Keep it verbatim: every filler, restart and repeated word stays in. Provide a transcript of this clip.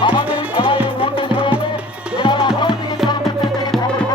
আমাদের খেলা এই মুহূর্তে শুরু হবে। যারা এখনো টিকিট কাউন্টার থেকে।